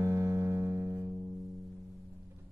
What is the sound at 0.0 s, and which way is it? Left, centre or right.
Music, right.